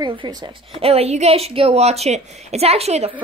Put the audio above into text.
Fruit Snacks. Anyway, you guys should go watch it. It's actually the